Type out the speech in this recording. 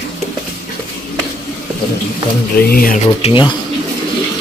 बन रही हैं रोटियां।